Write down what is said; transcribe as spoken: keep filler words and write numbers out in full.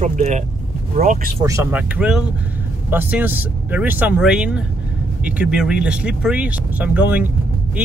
From the rocks for some mackerel, but since there is some rain, it could be really slippery, so I'm going.